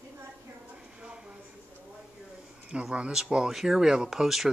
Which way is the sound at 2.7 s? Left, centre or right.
Right.